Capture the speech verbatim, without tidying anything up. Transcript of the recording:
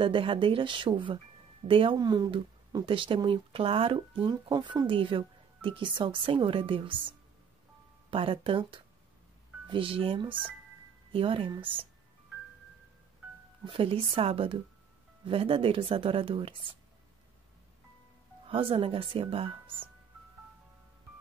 Da derradeira chuva dê ao mundo um testemunho claro e inconfundível de que só o Senhor é Deus. Para tanto, vigiemos e oremos. Um feliz sábado, verdadeiros adoradores. Rosana Garcia Barros.